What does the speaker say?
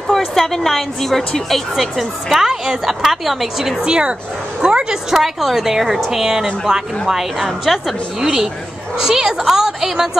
4790286, and Sky is a Papillon mix. You can see her gorgeous tricolor there, her tan and black and white. Just a beauty. She is all of 8 months.